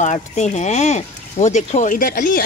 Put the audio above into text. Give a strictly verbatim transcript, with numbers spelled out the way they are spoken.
काटते हैं। वो देखो इधर अली।